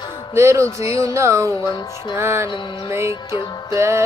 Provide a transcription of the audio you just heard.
Little do you know I'm trying to make it better.